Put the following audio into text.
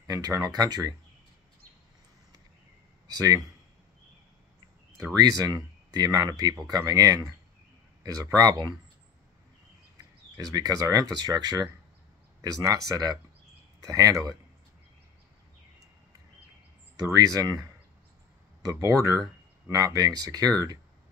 Internal country. See, the reason the amount of people coming in is a problem is because our infrastructure is not set up to handle it. The reason the border not being secured